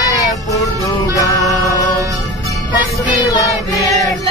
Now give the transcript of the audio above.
É Portugal, mas Vila Verde.